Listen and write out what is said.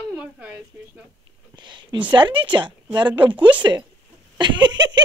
Махає смішно. Він сердиться? Зараз тебе вкуси.